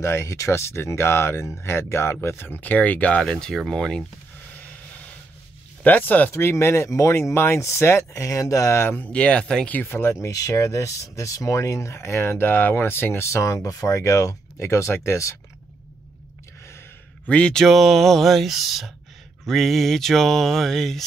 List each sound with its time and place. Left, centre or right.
0.0 s speech: left; by 4.0 s centre
5.9 s speech: left
6.3 s speech: left
8.8 s speech: left
9.1 s speech: centre
9.8 s speech: left
10.2 s speech: left
13.6 s speech: left
17.3 s speech: centre
17.6 s speech: centre